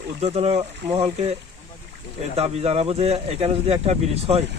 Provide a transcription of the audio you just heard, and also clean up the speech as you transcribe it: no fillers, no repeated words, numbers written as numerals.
ঊর্ধ্বতন মহলকে দাবি জানাবো যে এখানে যদি একটা ব্রিজ হয়।